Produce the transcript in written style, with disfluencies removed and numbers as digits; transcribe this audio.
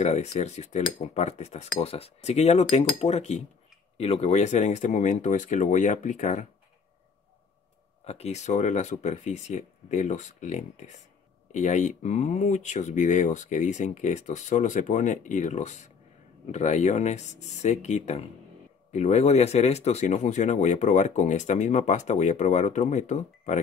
Agradecer si usted le comparte estas cosas. Así que ya lo tengo por aquí. Y lo que voy a hacer en este momento es que lo voy a aplicar aquí sobre la superficie de los lentes. Y hay muchos videos que dicen que esto solo se pone y los rayones se quitan. Y luego de hacer esto, si no funciona, voy a probar con esta misma pasta, voy a probar otro método para